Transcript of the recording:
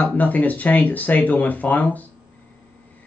Nothing has changed. It saved all my files.